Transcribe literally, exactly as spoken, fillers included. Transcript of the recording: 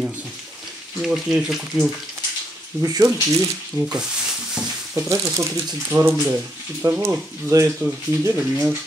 Мясо. И вот я еще купил сгущенки и лука. Потратил сто тридцать два рубля. Итого за эту неделю у меня